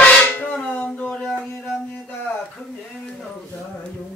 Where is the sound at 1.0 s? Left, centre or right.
Centre.